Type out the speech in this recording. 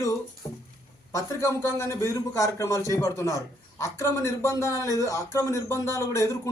పత్రికా ముఖంగానే బెదిరింపు కార్యక్రమాలు చేపడుతున్నారు. అక్రమ నిర్బంధాలు కూడా ఎదుర్కొంటున్నారు.